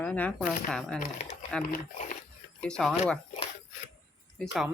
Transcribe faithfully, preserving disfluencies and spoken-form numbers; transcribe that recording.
แล้วนะคนละสามอันอ่ะอ่ะ บีสองดีกว่า บีสอง